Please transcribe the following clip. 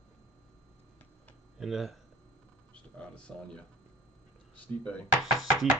And the Mr. Adesanya. Stipe. Stipe.